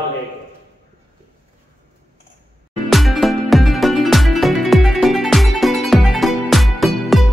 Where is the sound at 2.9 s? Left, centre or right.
Centre.